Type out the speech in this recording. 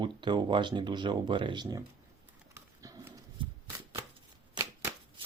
Будьте уважні, дуже обережні.